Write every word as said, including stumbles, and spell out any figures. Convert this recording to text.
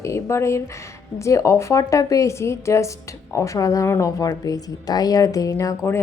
এবারের যে অফারটা পেয়েছি, জাস্ট অসাধারণ অফার পেয়েছি, তাই আর দেরি না করে।